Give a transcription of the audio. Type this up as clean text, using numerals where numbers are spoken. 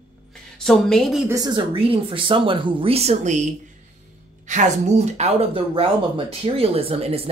So maybe this is a reading for someone who recently has moved out of the realm of materialism and is